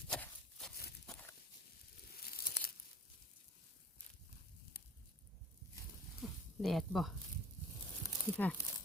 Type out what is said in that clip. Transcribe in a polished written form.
แดดบ่ นี่ค่ะ